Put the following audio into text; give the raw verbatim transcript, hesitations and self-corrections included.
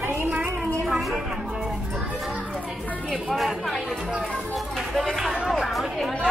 อันนี้ไหมอันนี้ไหม หยิบเอาเลยค่ะหยิบเลย ไปเลยค่ะลูก